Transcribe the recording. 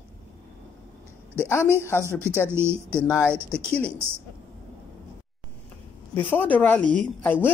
The army has repeatedly denied the killings. Before the rally, I